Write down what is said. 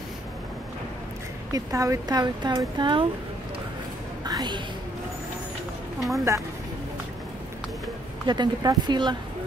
E tal, e tal, e tal, e tal. Ai, vou mandar. Já tenho que ir pra fila.